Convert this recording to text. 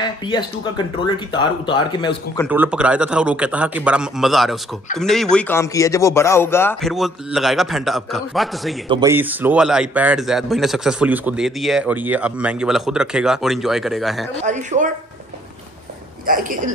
PS2 का controller की तार उतार के मैं उसको कंट्रोलर पकड़ाया था और वो कहता था कि बड़ा मजा आ रहा है उसको। तुमने भी वही काम किया, जब वो बड़ा होगा फिर वो लगाएगा फैंटा आपका। बात तो सही है। तो भाई स्लो वाला आईपैड जैद भाई ने सक्सेसफुली उसको दे दिया है और ये अब महंगे वाला खुद रखेगा और एंजॉय करेगा। है Are you sure?